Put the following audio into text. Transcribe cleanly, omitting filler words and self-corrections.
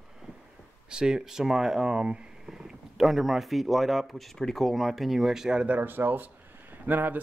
See, so my under my feet light up, which is pretty cool in my opinion. We actually added that ourselves. And then I have this